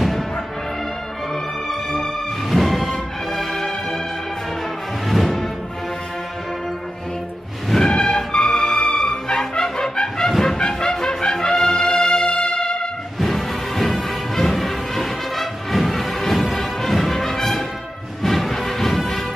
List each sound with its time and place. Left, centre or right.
1.3 s music: centre
2.5 s music: centre
5.0 s music: centre
7.7 s music: centre
11.5 s brass instrument: centre
12.1 s music: left
13.2 s music: centre